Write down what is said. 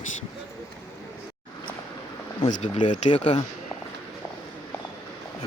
Ось бібліотека.